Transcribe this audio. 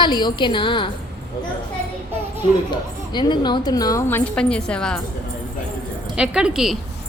ఓకేనా? ఎందుకు నవ్వుతున్నావు? మంచి పని చేసావా? ఎక్కడికి?